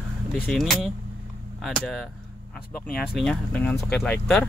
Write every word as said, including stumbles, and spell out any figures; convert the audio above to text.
Di sini ada asbak nih aslinya dengan soket lighter.